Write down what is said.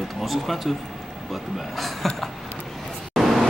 The most expensive, but the best.